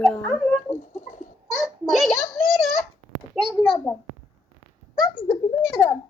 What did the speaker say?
Yapma. Ya yapmıyorum. Yapmıyorum. Bak zıplıyorum.